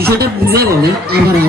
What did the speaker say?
বিষয়টা বুঝে বলে। আবার।